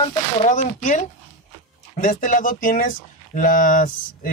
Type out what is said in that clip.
Forrado en piel. De este lado tienes las